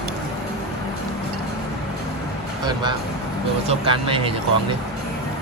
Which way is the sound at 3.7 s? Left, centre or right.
Centre.